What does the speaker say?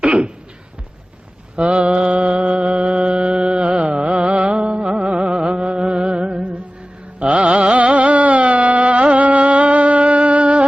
ఆ.